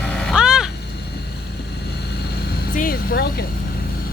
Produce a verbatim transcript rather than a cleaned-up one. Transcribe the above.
Ah! See, it's broken.